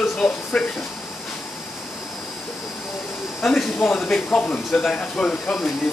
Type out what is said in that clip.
There's lots of friction. And this is one of the big problems that they had to overcome in the